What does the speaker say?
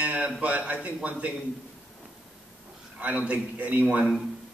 But I think one thing I don't think anyone